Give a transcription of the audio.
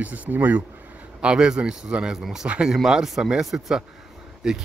Se snimaju, a vezani su za, ne znam, osvajanje Marsa, Meseca.